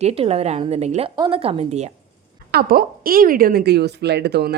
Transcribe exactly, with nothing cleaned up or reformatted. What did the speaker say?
കിട്ടിയിട്ടുള്ളവരാണെന്നുണ്ടെങ്കിൽ ഒന്ന് കമൻറ്റ് ചെയ്യാം. അപ്പോൾ ഈ വീഡിയോ നിങ്ങൾക്ക് യൂസ്ഫുൾ ആയിട്ട് തോന്നുക.